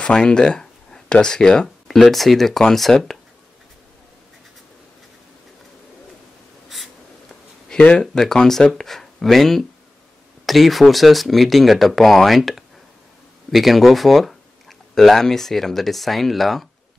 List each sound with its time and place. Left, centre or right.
0.0 s speech: centre
7.7 s speech: centre